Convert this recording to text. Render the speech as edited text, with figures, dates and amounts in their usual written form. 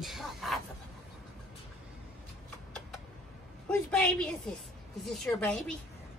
Whose baby is this? Is this your baby?